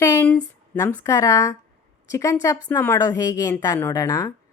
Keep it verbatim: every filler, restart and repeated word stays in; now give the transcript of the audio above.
Friends, ನಮಸ್ಕಾರ. Chicken ಚಾಪ್ಸ್ನ ಮಾಡೋದು ಹೇಗೆ ಅಂತ ನೋಡೋಣ.